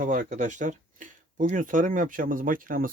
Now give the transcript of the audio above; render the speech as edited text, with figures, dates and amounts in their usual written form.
Merhaba arkadaşlar. Bugün sarım yapacağımız makinamız.